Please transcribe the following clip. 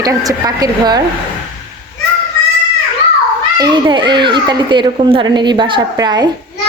এটা হচ্ছে পাকের ঘর। এই ইতালিতে এরকম ধরনেরই বাসা প্রায়।